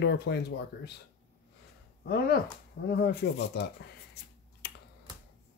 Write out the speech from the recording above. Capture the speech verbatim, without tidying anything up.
Or Planeswalkers. I don't know. I don't know how I feel about that.